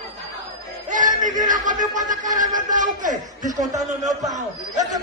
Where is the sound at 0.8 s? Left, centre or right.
Right.